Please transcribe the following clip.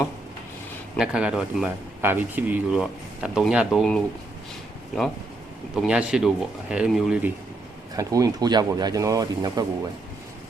နက်ခတ်ကတော့ဒီမှာပါပြီးဖြစ်ပြီဆိုတော့ဒါ3 3လို့နော်3 8တို့ပေါ့။အဲမျိုးလေးတွေခံထိုးရင်ထိုးကြပေါ့ဗျာ။ကျွန်တော်တော့ဒီနှစ်ခွက်ကိုပဲ။